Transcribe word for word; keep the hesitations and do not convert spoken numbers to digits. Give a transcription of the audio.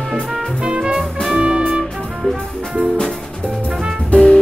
(no speech)